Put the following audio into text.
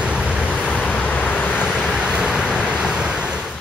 (no speech)